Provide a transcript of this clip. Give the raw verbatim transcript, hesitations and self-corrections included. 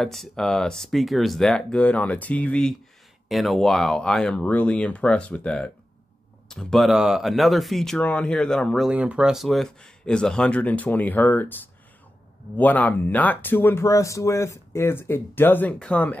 Uh, speakers that good on a T V in a while. I am really impressed with that. But uh, another feature on here that I'm really impressed with is a hundred and twenty hertz. What I'm not too impressed with is it doesn't come